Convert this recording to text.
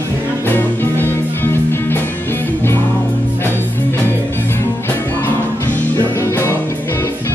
If you want to taste this, you are looking for bitch.